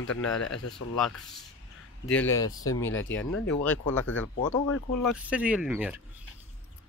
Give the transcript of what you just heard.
درنا على أساس l'axe ديال السميله ديالنا اللي هو غيكون l'axe ديال ال poteau، غيكون l'axe ديال ال mur.